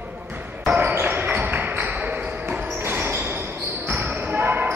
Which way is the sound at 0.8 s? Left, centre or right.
Right.